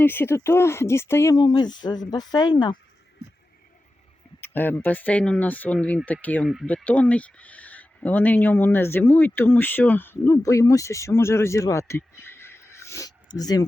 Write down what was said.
Всі тут дістаємо ми з басейна. Басейн у нас він такий он бетонний. Вони в ньому не зимують, тому що, ну, боїмося, що може розірвати взимку.